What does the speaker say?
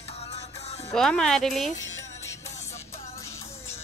Go, Amarilis.